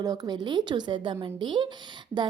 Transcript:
వెళ్ళి చూసేద్దామండి.